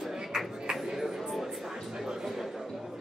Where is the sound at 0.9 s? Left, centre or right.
Centre.